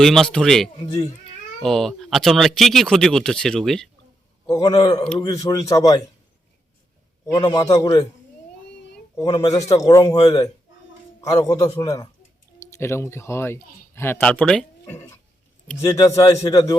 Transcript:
2 মাস ধরে? জি। ও আচ্ছা, ওনারা কি কি ক্ষতি করতেছে রোগীর? কখনো রুগীর শরীর চাবায়, কখনো মাথা ঘুরে, কখনো মেজাজটা গরম হয়ে যায়, কারো কথা শুনে না। এরকম কি হয়? হ্যাঁ, তারপরে? যেটা চাই সেটা দেওয়া।